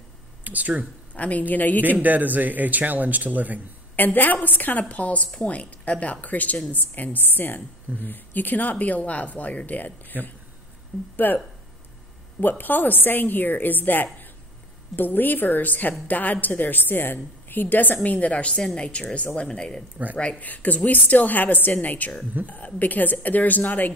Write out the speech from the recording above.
It's true. I mean, you know, you can... Being dead is a challenge to living. And that was kind of Paul's point about Christians and sin. Mm-hmm. You cannot be alive while you're dead. Yep. But what Paul is saying here is that believers have died to their sin. He doesn't mean that our sin nature is eliminated, right? Because we still have a sin nature, Mm-hmm. because there's not a